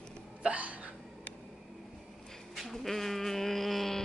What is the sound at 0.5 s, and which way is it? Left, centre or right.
Hiccup, right.